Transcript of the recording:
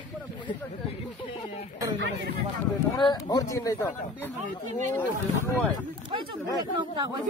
Or chin dai to.